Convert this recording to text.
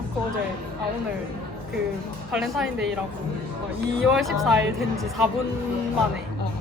그 어제, 아 오늘 그 발렌타인데이라고 2월 14일 된 지 4분 만에.